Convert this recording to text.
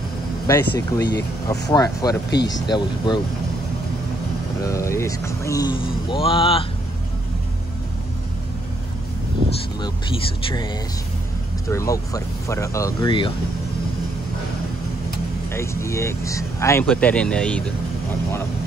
Basically a front for the piece that was broke. But it's clean, boy. It's a little piece of trash. It's the remote for the grill. HDX. I ain't put that in there either.